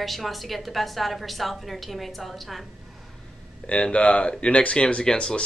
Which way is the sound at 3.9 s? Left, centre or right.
Left.